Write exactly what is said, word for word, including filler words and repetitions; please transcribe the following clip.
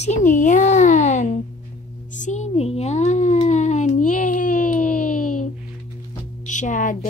Sino yan? Sino yan? Yay! Shadow.